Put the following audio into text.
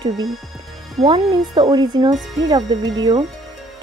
To be. 1 means the original speed of the video.